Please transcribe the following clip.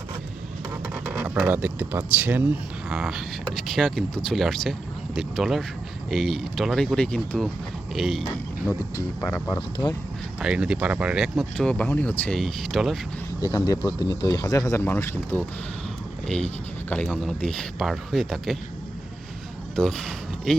আপনারা দেখতে পাচ্ছেন খেয়া কিন্তু চলে আসছে নদীর ট্রলার। এই ট্রলারে করে কিন্তু এই নদীটি পারাপার হতে হয়। আর এই নদী পারাপারের একমাত্র বাহনই হচ্ছে এই ট্রলার। এখান দিয়ে প্রতিনিয়ত হাজার হাজার মানুষ কিন্তু এই কালীগঙ্গা নদী পার হয়ে থাকে। তো এই।